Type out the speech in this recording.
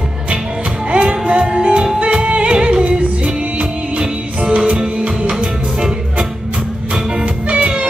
And the living is easy.